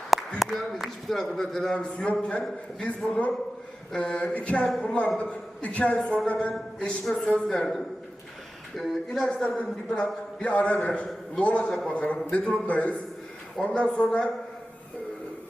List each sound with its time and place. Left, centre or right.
0.3 s a man's voice: centre; by 14.3 s left